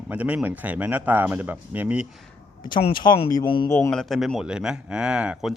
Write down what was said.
มันจะไม่เหมือนใครเห็นไหมหน้าตามันจะแบบมีช่องช่องๆมีวงวงๆอะไรเต็มไปหมดเลยเห็นไหมคน